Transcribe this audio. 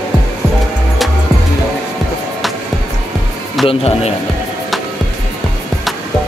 Doon sa ano yan.